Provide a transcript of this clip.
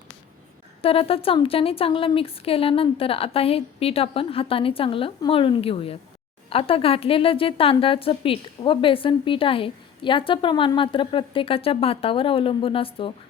तर आता चमच्याने चांगलं मिक्स केल्यानंतर आता हे पीठ आपण हाताने चांगलं मळून घेऊयात. आता घातलेलं जे तांदळाचं पीठ व बेसन पीठ आहे याचं प्रमाण मात्र प्रत्येकाच्या भातावर अवलंबून असतो.